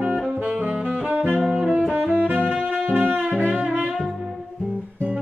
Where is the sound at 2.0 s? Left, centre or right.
Right.